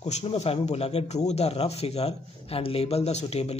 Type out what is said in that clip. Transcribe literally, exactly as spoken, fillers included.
Question number five में बोला गया draw the rough figure and label the suitable.